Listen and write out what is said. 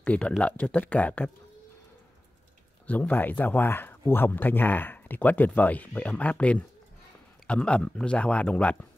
Kỳ thuận lợi cho tất cả các giống vải ra hoa. U hồng Thanh Hà thì quá tuyệt vời bởi ấm áp lên, ấm ẩm nó ra hoa đồng loạt.